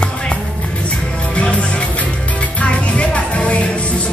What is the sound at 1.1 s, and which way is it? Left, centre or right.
Music, centre.